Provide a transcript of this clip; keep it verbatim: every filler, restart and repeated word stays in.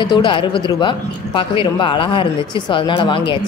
இந்த தோடு அறுபது ரூபா. பார்க்கவே ரொம்ப அழகாக இருந்துச்சு. ஸோ அதனால் வாங்கியாச்சு.